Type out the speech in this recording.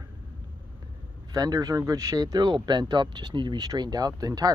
Fenders are in good shape. They're a little bent up, just need to be straightened out. The entire